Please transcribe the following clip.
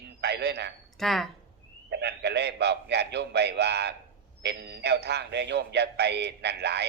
ไปเลยนะ ค่ะ ฉะนั้นก็เลยบอกญาติโยมไว้ว่า เป็นแนวทางเด้อโยมอย่าไปนั่นหลาย